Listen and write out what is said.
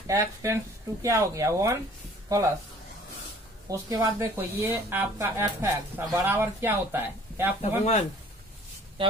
X tends to क्या हो गया 1 प्लस। उसके बाद देखो ये आपका एफ एक्स बराबर क्या होता है F1।